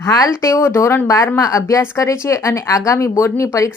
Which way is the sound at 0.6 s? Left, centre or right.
Left.